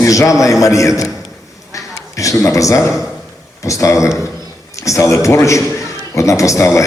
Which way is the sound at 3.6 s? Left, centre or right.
Left.